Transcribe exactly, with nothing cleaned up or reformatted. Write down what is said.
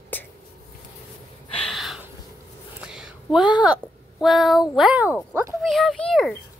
Well, well, well, look what we have here.